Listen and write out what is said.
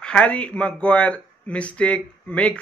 Harry Maguire mistake makes.